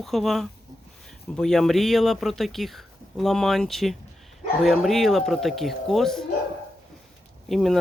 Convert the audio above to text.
Бо я мріяла про таких ламанчі, бо я мріяла про таких коз. Именно.